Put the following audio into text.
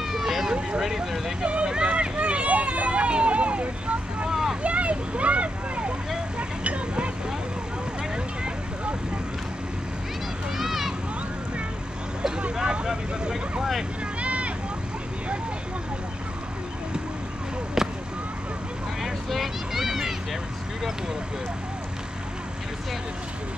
Cameron, be ready there. They can come back to you. Back, Cubbies. Let's make a play. Cameron, scoot up a little bit. It's